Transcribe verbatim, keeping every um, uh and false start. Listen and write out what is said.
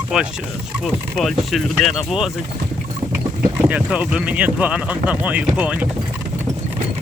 Польщі, з Польщі людина возить. Я казав би мені два на, на мої коні.